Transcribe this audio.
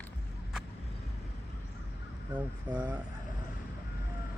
ท้องฟ้า